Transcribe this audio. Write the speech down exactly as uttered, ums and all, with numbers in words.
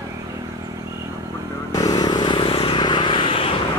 (no speech)